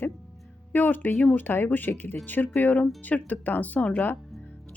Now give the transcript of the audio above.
Yoğurt ve yumurtayı bu şekilde çırpıyorum. Çırptıktan sonra